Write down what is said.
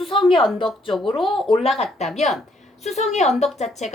수성의 언덕 쪽으로 올라갔다면 수성의 언덕 자체가